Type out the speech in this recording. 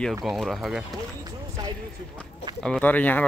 यो गाउँ रह क्या अब, तर यहाँ।